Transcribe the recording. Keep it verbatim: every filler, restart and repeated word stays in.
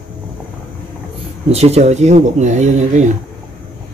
Mình sẽ cho xíu bột nghệ vô nha cả nhà.